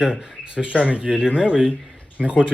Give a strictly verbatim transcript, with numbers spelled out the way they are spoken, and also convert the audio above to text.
Священик є лінивий, не хоче.